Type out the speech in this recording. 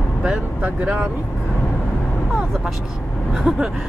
Pentagramik. O, zapaszki.